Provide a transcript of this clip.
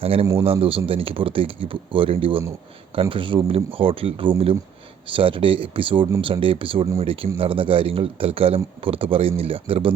അങ്ങനെ മൂന്നാം ദിവസം തനിക്ക് പുറത്തേക്ക് പോരേണ്ടി വന്നു. കൺഫെഷൻ റൂമിലും ഹോട്ടൽ റൂമിലും സാറ്റർഡേ എപ്പിസോഡിനും സൺഡേ എപ്പിസോഡിനും ഇടയ്ക്കും നടന്ന കാര്യങ്ങൾ തൽക്കാലം പുറത്തു പറയുന്നില്ല. നിർബന്ധം.